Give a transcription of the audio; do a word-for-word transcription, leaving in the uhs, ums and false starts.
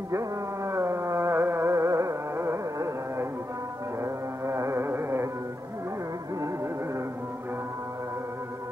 Gel, gel gülüm gel.